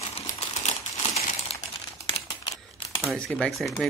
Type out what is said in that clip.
इसके back side में।